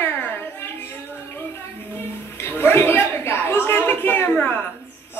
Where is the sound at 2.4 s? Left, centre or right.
Left.